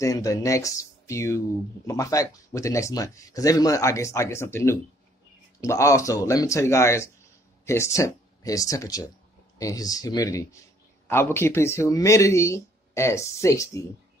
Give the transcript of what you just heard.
the next few, my fact, with the next month, because every month I get something new. But also, let me tell you guys his temperature and his humidity. I will keep his humidity at 60.